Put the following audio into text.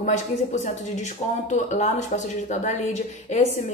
Com mais 15% de desconto lá no Espaço Digital da Lid. Esse